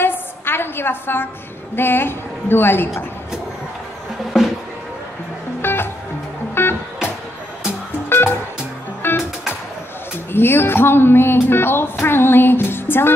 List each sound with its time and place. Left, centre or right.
0.0 s a sound: left
1.8 s speech: left
4.3 s music: centre
5.6 s music: left
9.0 s music: left
10.3 s speech: left